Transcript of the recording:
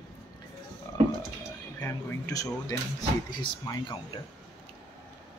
If I am going to show, then see, this is my counter.